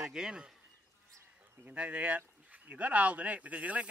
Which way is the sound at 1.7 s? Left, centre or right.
Centre.